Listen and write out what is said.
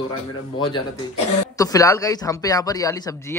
हो रहा है मेरा बहुत ज्यादा तेज। तो फिलहाल गाइस हम पे यहाँ पर ये वाली सब्जी।